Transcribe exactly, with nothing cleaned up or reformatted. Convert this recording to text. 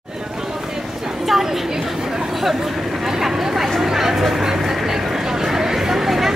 จัน